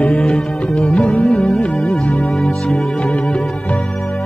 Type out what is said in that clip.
मान्छे।